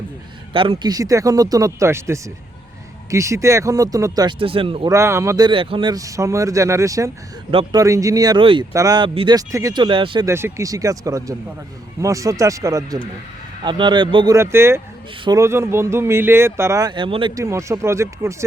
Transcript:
কারণ কৃষিতে এখন নতুনত্ব আসতেছে, কৃষিতে এখন নতুনত্ব আসতেছেন। ওরা আমাদের এখনের সময়ের generation doctor engineer হই তারা বিদেশ থেকে চলে আসে দেশে কৃষিকাজ করার জন্য, মৎস্য চাষ করার জন্য। আপনার বগুড়াতে 16 জন বন্ধু মিলে তারা এমন একটি মৎস্য প্রজেক্ট করছে।